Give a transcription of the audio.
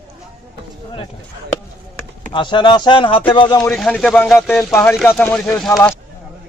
আসেন আসেন, হাতে বাজা মুড়ি, খানিতে বাঙ্গা তেল, পাহাড়ি কাঁচা মরিচের ঝাল।